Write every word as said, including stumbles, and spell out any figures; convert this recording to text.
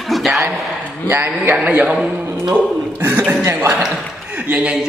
Nhai nhai miếng răng nó giờ không nuốt. Nhai hoài. Về nhai.